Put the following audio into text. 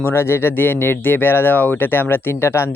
মোড়া যেটা দিয়ে নেট দিয়ে বেড়া দেওয়া, ওইটাতে আমরা তিনটা টান।